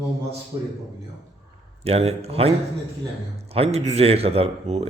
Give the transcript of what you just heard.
Normal spor yapabiliyor. Yani Onun hayatını etkilemiyor. Hangi düzeye kadar bu?